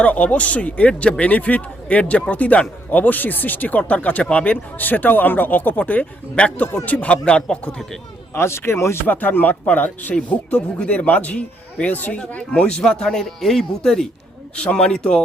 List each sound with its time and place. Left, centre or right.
0.0 s speech: left
4.8 s speech: left
6.4 s speech: centre
8.3 s speech: left
9.0 s speech: left
10.2 s speech: left
12.5 s speech: left
14.5 s speech: left